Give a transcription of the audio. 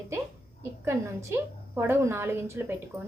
అయితే ఇక్కడ నుంచి పొడవు 4 ఇంచులు పెట్టుకొని.